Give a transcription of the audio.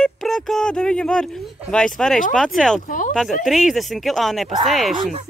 Stipra kāda viņa var. Vai es varēšu pacelt? Paga, 30 kilo, ā, ne, pa 60.